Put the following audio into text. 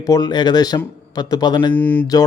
ഇപ്പോൾ ഏകദേശം 10-15ഓളം.